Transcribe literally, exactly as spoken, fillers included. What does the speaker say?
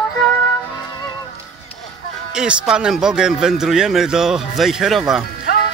I z Panem Bogiem wędrujemy do Wejherowa.